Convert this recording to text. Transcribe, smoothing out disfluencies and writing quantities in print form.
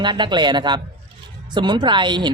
งัดนักแลนะครับ สมุนไพรหิน